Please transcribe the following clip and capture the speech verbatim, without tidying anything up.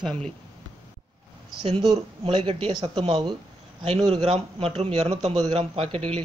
Family. Senthur முளைகட்டிய சத்துமாவு ஐநூறு gram மற்றும் இரநூத்தம்பது கிராம் பாக்கெட்டுகளில்.